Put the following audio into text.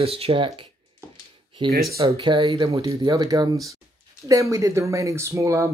Check. He's okay. Then we'll do the other guns. Then we did the remaining small arms.